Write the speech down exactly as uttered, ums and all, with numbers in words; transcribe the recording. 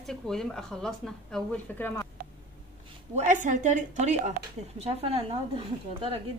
ونبقى خلصنا أول فكرة مع وأسهل طريقه. مش عارفه أنا النهارده متوترة جدا.